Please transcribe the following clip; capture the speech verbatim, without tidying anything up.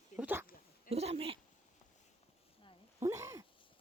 รู้จักรู้จักแม่ ไหน นู่นน่ะ